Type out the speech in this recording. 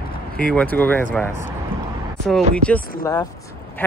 He went to go get his mask. So we just left.